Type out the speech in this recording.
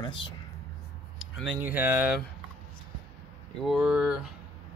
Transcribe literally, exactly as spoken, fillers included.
And then you have your